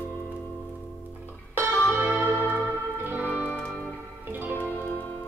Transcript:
(no speech)